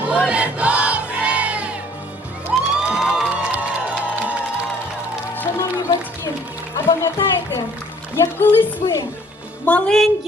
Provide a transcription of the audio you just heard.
Буде добре! Шановні батьки, а пам'ятаєте, як колись ви, маленькі